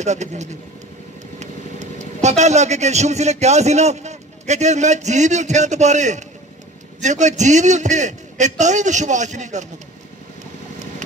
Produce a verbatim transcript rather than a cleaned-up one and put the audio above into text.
تک جی وی پتہ لگ گیا۔ یسوع مسیح نے کہیا سی نا کہ جے میں جی وی اٹھیا دوبارے، جے کوئی جی وی اٹھے، ایہہ تاں وی وشواس نہیں کرن گے۔